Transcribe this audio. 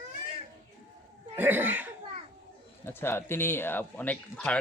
আচ্ছা, তিনি অনেক ভার।